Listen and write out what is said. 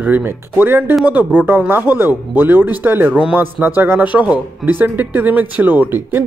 Remake. কোরিয়ানটির মতো brutal না হলেও বলিউড স্টাইলে রোমান্স, নাচা গানা সহ ডিসেন্ট একটি রিমেক ছিল ওটি। কিন্তু